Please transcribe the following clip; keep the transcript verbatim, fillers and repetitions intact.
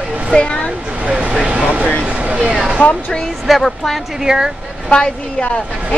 Sand. Palm trees. Yeah. Palm trees that were planted here by the uh,